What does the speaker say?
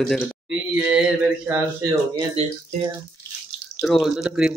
ये मेरे ख्याल से हो गए, देखते हैं। रोल तो तकरीबन।